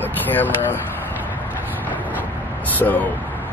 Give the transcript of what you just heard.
The camera. So.